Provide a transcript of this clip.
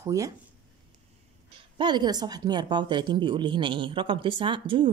أخويا. بعد كده صفحة 134 بيقول لي هنا إيه؟ رقم 9، do you.